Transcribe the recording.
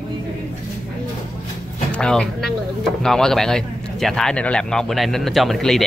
Ngon quá các bạn ơi. Trà Thái này nó làm ngon, bữa nay nó cho mình cái ly đẹp.